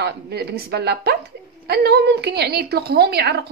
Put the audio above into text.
بالنسبة la pâte انه ممكن يعني يطلقهم يعرقهم.